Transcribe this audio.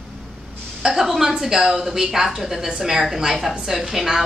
A couple months ago, the week after the This American Life episode came out,